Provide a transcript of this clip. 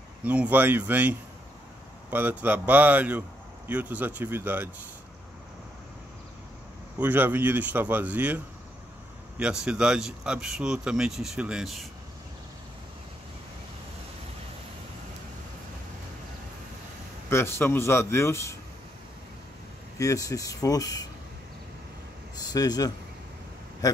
Num vai e vem para trabalho e outras atividades. Hoje a avenida está vazia e a cidade absolutamente em silêncio. Peçamos a Deus que esse esforço seja